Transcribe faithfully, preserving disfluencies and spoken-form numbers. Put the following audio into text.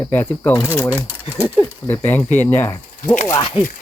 แปดสิบเก้าหูเด้ ได้แปลงเพศยาก โอ้ย